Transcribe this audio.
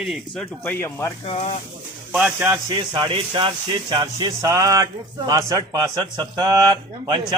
61 रुपये मार्क. 400, 450, 460, 62, 65, 70, 75.